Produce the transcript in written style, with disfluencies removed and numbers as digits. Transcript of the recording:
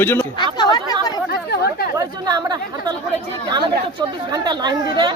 ওই জন্য আমরা হরতাল করেছি, আমাদেরকে 24 ঘন্টা লাইন দিবে।